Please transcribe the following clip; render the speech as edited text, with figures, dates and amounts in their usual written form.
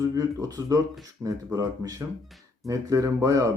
34,5 net bırakmışım. Netlerim bayağı.